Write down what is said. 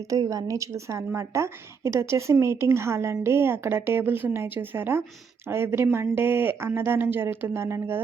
ఇవన్నీ చూసాను అనమాట. ఇది వచ్చేసి మీటింగ్ హాల్ అండి. అక్కడ టేబుల్స్ ఉన్నాయి చూసారా. ఎవ్రీ మండే అన్నదానం జరుగుతుంది అన్నాను కదా.